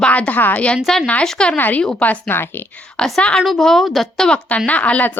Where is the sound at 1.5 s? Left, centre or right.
Left.